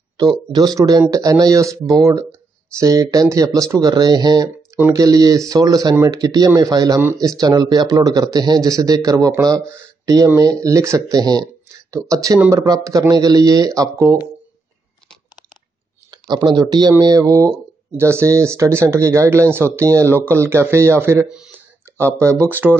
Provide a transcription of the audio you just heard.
तो जो student NIOS board से 10th या +2 कर रहे हैं उनके लिए सोल्ड असाइनमेंट की TMA file हम इस चैनल पे अपलोड करते हैं, जिसे देखकर वो अपना TMA लिख सकते हैं। तो अच्छे नंबर प्राप्त करने के लिए आपको अपना जो TMA है वो जैसे स्टडी सेंटर की गाइडलाइंस होती हैं, लोकल कैफ़े या फिर आप बुक स्टोर।